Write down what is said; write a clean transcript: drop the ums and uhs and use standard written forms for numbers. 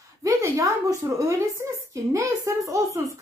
Ve de yay burçları öylesiniz ki neyseniz olsunuz.